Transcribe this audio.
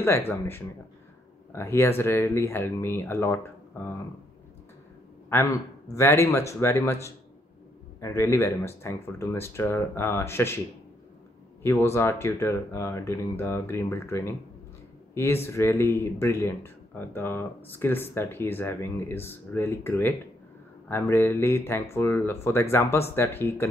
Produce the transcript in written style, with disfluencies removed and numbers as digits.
The examination. He has really helped me a lot. I'm very much, very much, and really very much thankful to Mr. Shashi. He was our tutor during the Greenbelt training. He is really brilliant. The skills that he is having is really great. I'm really thankful for the examples that he